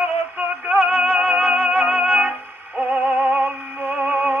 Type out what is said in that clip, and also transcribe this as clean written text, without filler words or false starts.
At the gate. Oh,